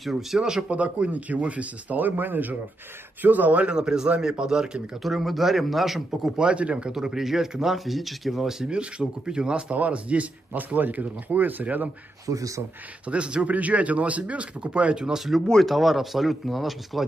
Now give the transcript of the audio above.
Все наши подоконники в офисе, столы менеджеров, все завалено призами и подарками, которые мы дарим нашим покупателям, которые приезжают к нам физически в Новосибирск, чтобы купить у нас товар здесь, на складе, который находится рядом с офисом. Соответственно, если вы приезжаете в Новосибирск, покупаете у нас любой товар абсолютно на нашем складе.